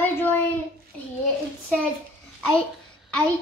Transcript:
I join here. It says 8.